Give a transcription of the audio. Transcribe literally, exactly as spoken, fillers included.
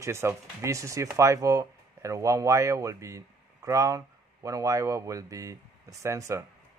Which is a V C C five volt, and one wire will be ground, one wire will be the sensor.